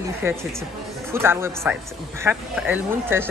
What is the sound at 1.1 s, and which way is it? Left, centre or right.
Speech, centre.